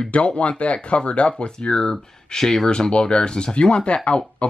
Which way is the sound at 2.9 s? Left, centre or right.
Left.